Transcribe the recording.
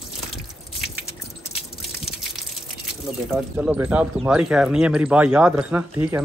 चलो बेटा, चलो बेटा, अब तुम्हारी खैर नहीं है, मेरी बात याद रखना, ठीक है।